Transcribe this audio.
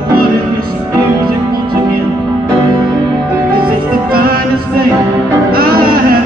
Want to hear some music once again, 'cause it's the finest thing I have.